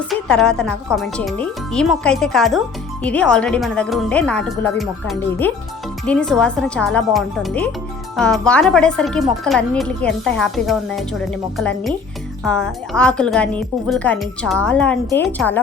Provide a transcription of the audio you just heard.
చూసి తర్వాత నాకు కామెంట్ చేయండి. ఈ మొక్క అయితే కాదు, ఇది ఆల్రెడీ మన దగ్గర ఉండే నాటు గులాబీ మొక్క అండి ఇది. దీని సువాసన చాలా బాగుంటుంది. వాన పడేసరికి మొక్కలన్నిటికీ ఎంత హ్యాపీగా ఉన్నాయో చూడండి. మొక్కలన్నీ ఆకులు కానీ పువ్వులు కానీ చాలా అంటే చాలా.